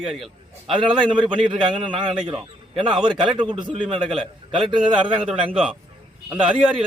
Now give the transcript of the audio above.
அதிகாரிகள். அதனால தான் இந்த மாதிரி பண்ணிட்டு இருக்காங்கன்னு நாங்கள் நினைக்கிறோம். ஏன்னா அவர் கலெக்டர் கூப்பிட்டு சொல்லி நடக்கல. கலெக்டருங்கிறது அரசாங்கத்தோட அங்கம். அந்த அதிகாரிகள்.